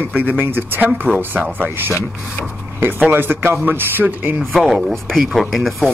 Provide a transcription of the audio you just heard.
Simply the means of temporal salvation, it follows that government should involve people in the